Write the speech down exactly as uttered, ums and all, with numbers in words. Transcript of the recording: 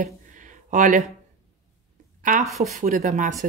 Olha a fofura da massa.